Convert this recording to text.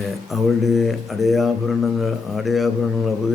അവളുടെ ആടയാഭരണങ്ങൾ.